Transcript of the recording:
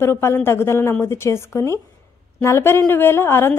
రూపాయలను తగ్గుదల నమోదు చేసుకుని 42,600.